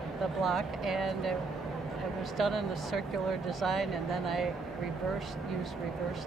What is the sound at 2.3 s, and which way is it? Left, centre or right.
Speech, centre.